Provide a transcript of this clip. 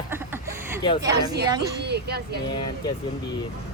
แก้ว แก้วเสียง ดีแก้วเสียง แมนแก้วเสียงดี